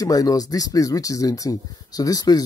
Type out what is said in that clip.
Minus this place, which is 18. So this place.